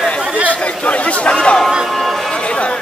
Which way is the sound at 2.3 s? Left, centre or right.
Left.